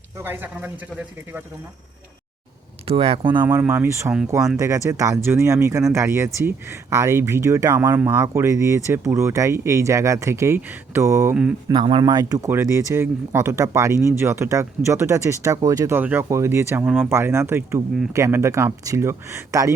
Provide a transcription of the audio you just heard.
তো গাইস, এখন আমরা নিচে চলে এসেছি, দেখতেই পাচ্ছ তোমরা। তো এখন আমার মামি শঙ্খ আনতে গেছে, তার জন্যই আমি এখানে দাঁড়িয়ে আছি। আর এই ভিডিওটা আমার মা করে দিয়েছে পুরোটাই এই জায়গা থেকেই। তো আমার মা একটু করে দিয়েছে, অতটা পারিনি, যতটা যতটা চেষ্টা করেছে ততটা করে দিয়েছে। আমার মা পারে না তো, একটু ক্যামেরাটা কাঁপছিল তারই।